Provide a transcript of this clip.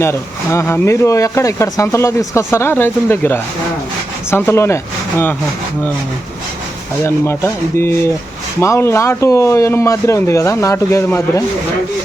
ఆహా, మీరు ఎక్కడ ఇక్కడ సంతలో తీసుకొస్తారా రైతుల దగ్గర? సంతలోనే. ఆహా, అదే అన్నమాట. ఇది మామూలు నాటు ఎనుము మాదిరే ఉంది కదా, నాటు గేదె మాదిరే.